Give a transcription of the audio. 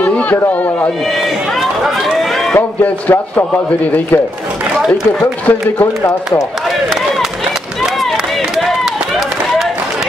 Rike doch mal an. Kommt jetzt, klatsch doch mal für die Rike. Rike, 15 Sekunden hast du noch.